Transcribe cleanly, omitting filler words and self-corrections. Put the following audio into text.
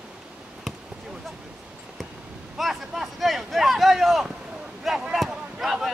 Pasă, pasă, dă-i-o, dă-i-o, dă-i-o! Bravo, bravo! Bravo!